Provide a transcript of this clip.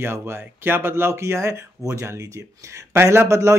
हुआ है। क्या बदलाव किया है वो जान लीजिए। पहला बदलाव।